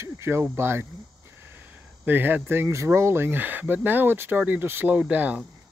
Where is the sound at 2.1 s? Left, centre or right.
Right.